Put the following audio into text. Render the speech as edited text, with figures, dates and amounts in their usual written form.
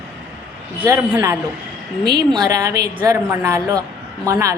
जर म्हणालो. मी मरावे जर म्हणालो.